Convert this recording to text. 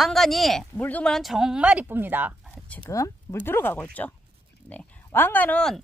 왕관이 물들면 정말 이쁩니다. 지금 물 들어가고 있죠. 네, 왕관은.